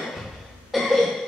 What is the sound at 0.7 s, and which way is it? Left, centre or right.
Cough, centre.